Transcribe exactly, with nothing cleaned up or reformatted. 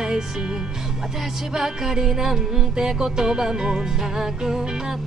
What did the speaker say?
いし、私ばかりなんて言葉もなくなっ。